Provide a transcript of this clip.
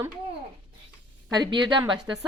Hadi birden başla.